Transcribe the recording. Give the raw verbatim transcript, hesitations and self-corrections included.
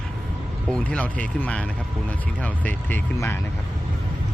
ปูนที่เราเทขึ้นมานะครับ ปูนชิ้นที่เราเทขึ้นมานะครับ